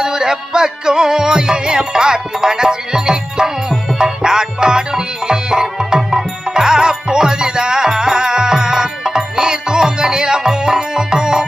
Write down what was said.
மதுரை பக்கம் ஏன் பாட்டு மனசில் நிற்கும், நான் பாடு நீரும் போதுதான். நீர் தூங்க நிலமும் தூங்கும்.